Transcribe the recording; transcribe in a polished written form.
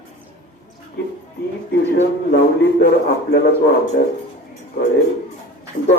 की ती ट्युशन लावली तर आपल्याला तो अभ्यास कळेल. तो.